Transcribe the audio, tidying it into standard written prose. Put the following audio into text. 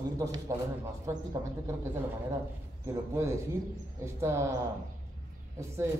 Subir dos escalones más. Prácticamente creo que es de la manera que lo puede decir. Este